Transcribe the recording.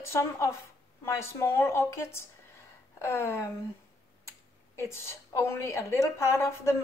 Some of my small orchids, it's only a little part of them.